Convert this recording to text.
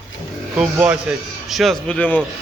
Ковбасять. Зараз будемо.